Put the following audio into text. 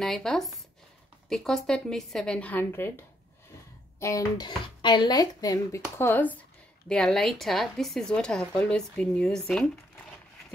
Naivas. They costed me 700, and I like them because they are lighter. This is what I have always been using.